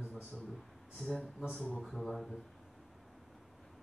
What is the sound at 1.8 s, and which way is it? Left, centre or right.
Speech, centre.